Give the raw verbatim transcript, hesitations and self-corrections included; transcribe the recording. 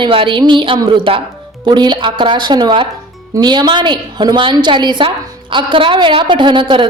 शनिवारी मी अमृता पुढील अकरा शनिवार नियमाने हनुमान चालिसा अकरा वेळा पठण करत.